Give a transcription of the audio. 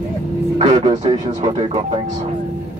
Clear to stations for takeoff, thanks.